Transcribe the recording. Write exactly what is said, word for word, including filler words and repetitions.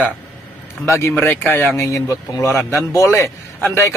Bagi mereka yang ingin buat pengeluaran dan boleh andai.